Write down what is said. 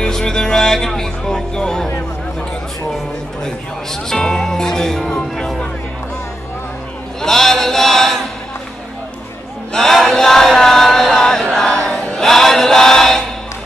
Where the ragged people go, looking for the places only they would know. La la la, la la la la la la la la.